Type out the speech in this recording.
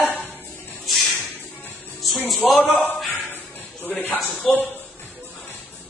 Swing to order. So we're going to catch the club.